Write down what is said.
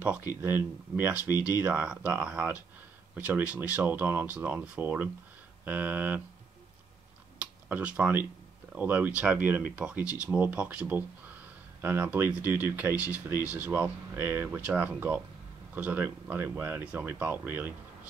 Pocket than my SVD that I had, which I recently sold on the forum. I just find it, although it's heavier in my pocket, it's more pocketable, and I believe they do cases for these as well, which I haven't got because I don't wear anything on my belt really.